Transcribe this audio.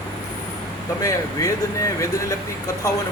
તમે વેદને લગતી કથાઓને.